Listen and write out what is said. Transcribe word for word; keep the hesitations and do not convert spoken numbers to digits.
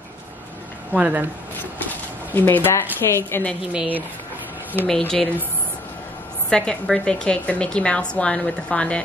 One of them. You made that cake, and then he made, you made Jaden's second birthday cake, the Mickey Mouse one with the fondant.